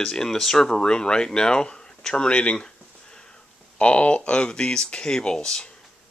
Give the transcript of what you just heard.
Is in the server room right now, terminating all of these cables.